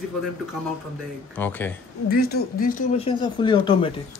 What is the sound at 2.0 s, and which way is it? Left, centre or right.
Speech, left.